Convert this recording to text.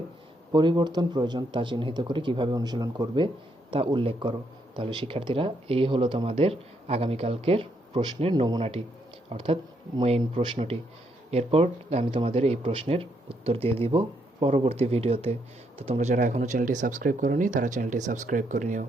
পরিবর্তন প্রয়োজন তা চিহ্নিত করে কীভাবে অনুশীলন করবে তা উল্লেখ করো। তাহলে শিক্ষার্থীরা, এই হলো তোমাদের আগামীকালকের প্রশ্নের নমুনাটি, অর্থাৎ মেইন প্রশ্নটি। এরপর আমি তোমাদের এই প্রশ্নের উত্তর দিয়ে দিব পরবর্তী ভিডিওতে। তো তোমরা যারা এখনও চ্যানেলটি সাবস্ক্রাইব করোনি তারা চ্যানেলটি সাবস্ক্রাইব করে নিও।